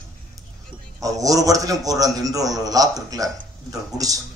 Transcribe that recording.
அவர் ஒரு படத்துலையும் போடுற அந்த இன்ட்ரோல் லாக் இருக்குல்ல, இன்ட்ரோல் குடிச்சு.